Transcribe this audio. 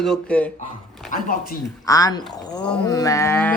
ഇതൊക്കെ. Unboxing. Oh.